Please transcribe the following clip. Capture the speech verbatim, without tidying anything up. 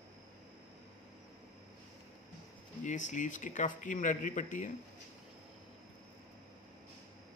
ये स्लीव्स के कफ की एम्ब्रॉयडरी पट्टी है।